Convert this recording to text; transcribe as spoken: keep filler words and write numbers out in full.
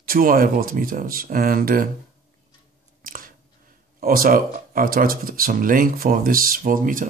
Two wire voltmeters, and uh, also I'll try to put some link for this voltmeter.